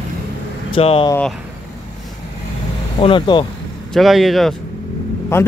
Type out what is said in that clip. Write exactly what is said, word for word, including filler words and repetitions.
자, 오늘 또 제가 이게 저 반대.